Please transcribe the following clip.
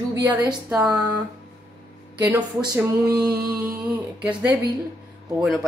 Lluvia de esta que no fuese muy... que es débil, pues bueno,